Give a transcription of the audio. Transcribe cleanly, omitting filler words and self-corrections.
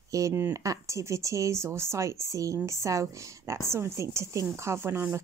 in activities or sightseeing. So that's something to think of when I'm looking.